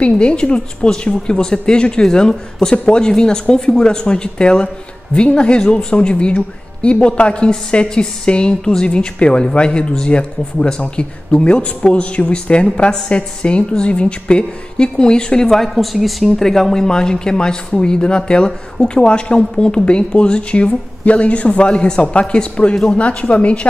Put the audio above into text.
Independente do dispositivo que você esteja utilizando, você pode vir nas configurações de tela, vir na resolução de vídeo e botar aqui em 720p. Olha, ele vai reduzir a configuração aqui do meu dispositivo externo para 720p e com isso ele vai conseguir sim entregar uma imagem que é mais fluida na tela, o que eu acho que é um ponto bem positivo. E além disso, vale ressaltar que esse projetor nativamente